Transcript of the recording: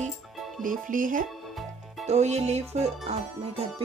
Leaf ली है। तो ये लीफ आप मैं घर पे।